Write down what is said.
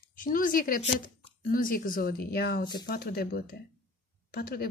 Și nu zic, repet, nu zic zodii. Ia uite, 4 de bâte. 4 de